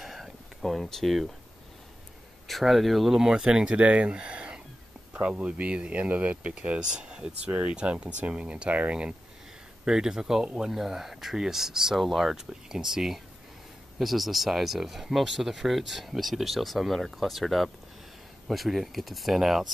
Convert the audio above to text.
I'm going to try to do a little more thinning today and probably be the end of it because it's very time consuming and tiring and very difficult when a tree is so large. But you can see this is the size of most of the fruits. We see there's still some that are clustered up, which we didn't get to thin out.